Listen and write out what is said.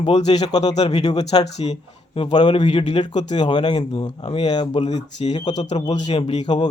বলছি এইসব কথাবার্তা ভিডিও করে ছাড়ছি, পরে বলে ভিডিও ডিলিট করতে হবে না, কিন্তু আমি বলে দিচ্ছি এইসব কথাবার্তা বলছি, আমি বিড়ি খাবো।